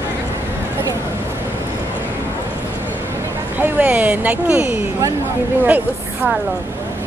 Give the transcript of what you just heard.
Okay. Hey, when Nike. Giving us color.